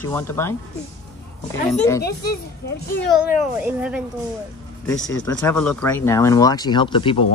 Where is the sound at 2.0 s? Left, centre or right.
Left.